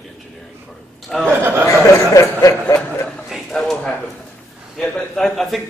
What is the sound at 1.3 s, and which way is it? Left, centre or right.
Speech, right.